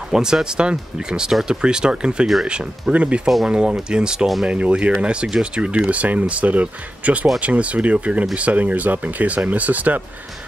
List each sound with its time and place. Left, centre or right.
0.1 s speech: centre; by 3.2 s right
3.4 s speech: right
4.5 s speech: right
5.9 s speech: right